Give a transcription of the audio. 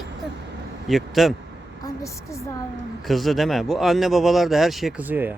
Yıktın. Annesi kızdı abi. Kızdı deme. Bu anne babalar da her şeye kızıyor ya.